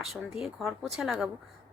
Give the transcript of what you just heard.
বাসন দিয়ে ঘর পোছা লাগাবো।